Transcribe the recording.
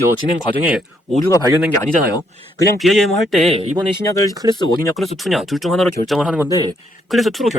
진행 과정에 오류가 발견된 게 아니잖아요. 그냥 BIMO 할 때 이번에 신약을 클래스 1이냐 클래스 2냐 둘 중 하나로 결정을 하는 건데 클래스 2로.